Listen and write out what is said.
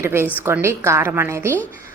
వేసుకోండి కారం అనేది.